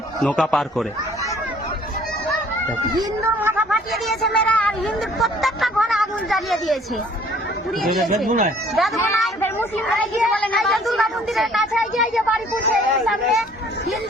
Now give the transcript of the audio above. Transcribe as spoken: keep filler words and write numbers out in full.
নৌকা পার করে। হিন্দুর মাথা ফাটিয়ে দিয়েছে মেয়েরা, আর হিন্দুর প্রত্যেকটা ঘরে আগুন জ্বালিয়ে দিয়েছে, পুড়িয়ে দিয়েছে। বেতবোনায়? মুসলিম এই যে দুর্গা মন্দিরের কাছে, এই যে এই যে বাড়ি পুড়ছে, এই সামনে হিন্দু।